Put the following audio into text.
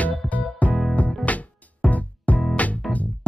(no speech)